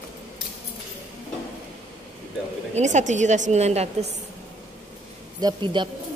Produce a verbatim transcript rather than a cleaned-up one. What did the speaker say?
Ini satu juta sembilan ratus. Dapidap.